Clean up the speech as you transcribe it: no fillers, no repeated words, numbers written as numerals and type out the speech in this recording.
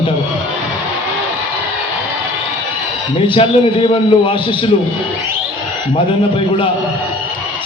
మీ చల్లని దీవెనలు, ఆశీస్సులు మదన్నపై కూడా.